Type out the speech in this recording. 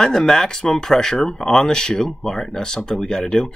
Find the maximum pressure on the shoe. All right, that's something we got to do.